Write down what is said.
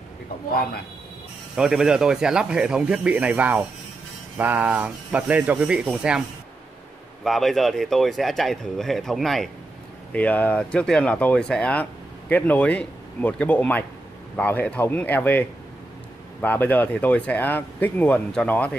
Cái cổng com này. Rồi thì bây giờ tôi sẽ lắp hệ thống thiết bị này vào và bật lên cho quý vị cùng xem. Và bây giờ thì tôi sẽ chạy thử hệ thống này. Thì trước tiên là tôi sẽ kết nối một cái bộ mạch vào hệ thống EV. Và bây giờ thì tôi sẽ kích nguồn cho nó. Thì